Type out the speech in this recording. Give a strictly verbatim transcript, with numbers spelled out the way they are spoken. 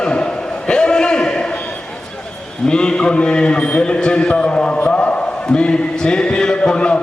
ఏమని? మీకు నేను గెలిచిన తర్వాత మీ చేతులకున్న.